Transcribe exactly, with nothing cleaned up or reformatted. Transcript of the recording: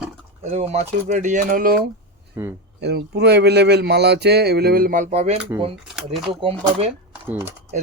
এরকম মাছের উপরে ডিজাইন হলো। হুম এরকম পুরো অ্যাভেলেবেল মাল আছে, অ্যাভেলেবেল মাল পাবেন, কোন রেটও কম পাবেন। হুম।